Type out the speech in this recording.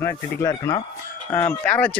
கிரிட்டிக்கலாக இருக்குன்னா.